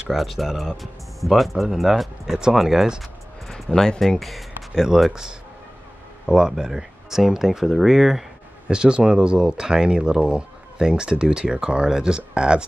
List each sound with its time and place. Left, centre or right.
0.1 s speech: centre
4.8 s speech: centre
8.6 s speech: centre